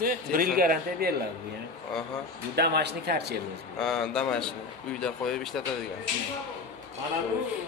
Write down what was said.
1 yil garantiya beriladi bu ham. Bu домашний karcherimiz bu. Ha, домашний. Uyda qo'yib ishlatadigan. Mana bu.